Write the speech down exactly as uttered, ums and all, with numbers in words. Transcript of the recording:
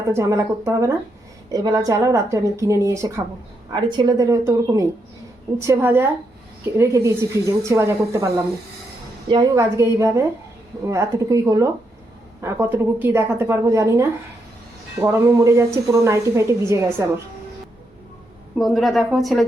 এত ঝামেলা করতে হবে না, এবেলা চালাও, রাত্রে আমি কিনে নিয়ে এসে খাবো। আর ছেলেদের তো ওরকমই উচ্ছে ভাজা রেখে দিয়েছি ফ্রিজে, উচ্ছে ভাজা করতে পারলাম না। যাই হোক, আজকে এইভাবে এতটুকুই হলো, আর কতটুকু কী দেখাতে পারবো জানি না। গরমে মরে যাচ্ছি, পুরো নাইটি ফাইটি ভিজে গেছে আমার। বন্ধুরা দেখো ছেলে।